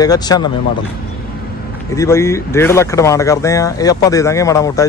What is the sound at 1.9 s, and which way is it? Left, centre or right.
Speech, centre.